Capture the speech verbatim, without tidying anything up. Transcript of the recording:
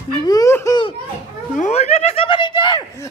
Oh my goodness, somebody there!